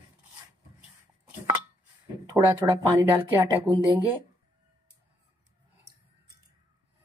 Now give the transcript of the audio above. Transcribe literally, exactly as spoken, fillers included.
थोड़ा थोड़ा पानी डाल के आटा गूंद देंगे।